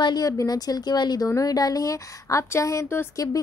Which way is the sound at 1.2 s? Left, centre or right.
Left.